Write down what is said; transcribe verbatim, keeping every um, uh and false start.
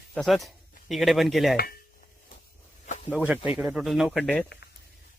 तसंच इकडे पण केले आहे. बघू शकता, इकडे टोटल नऊ खड्डे आहेत.